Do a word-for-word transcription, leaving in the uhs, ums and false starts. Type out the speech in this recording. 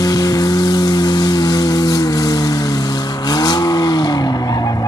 (no speech)